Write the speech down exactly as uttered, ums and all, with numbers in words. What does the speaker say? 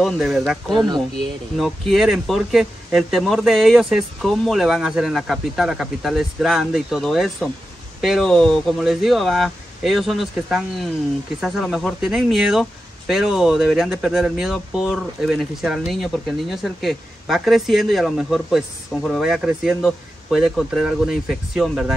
¿Dónde, verdad? ¿Cómo? No quieren. No quieren, porque el temor de ellos es cómo le van a hacer en la capital. La capital es grande y todo eso. Pero como les digo, va, ellos son los que están, quizás a lo mejor tienen miedo, pero deberían de perder el miedo por beneficiar al niño, porque el niño es el que va creciendo y a lo mejor pues conforme vaya creciendo puede contraer alguna infección, ¿verdad?